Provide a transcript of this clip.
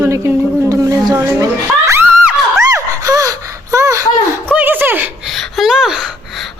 কই গেছে? আল্লাহ।